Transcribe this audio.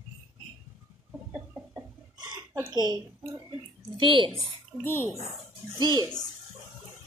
Okay. This. This. This.